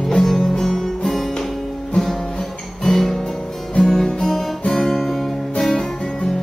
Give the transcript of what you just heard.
(no speech)